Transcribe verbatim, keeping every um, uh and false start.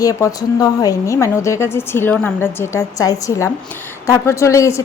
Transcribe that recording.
গিয়ে পছন্দ হয়নি, মানে ওদের কাছে ছিল না আমরা যেটা চাইছিলাম। তারপর চলে গেছি।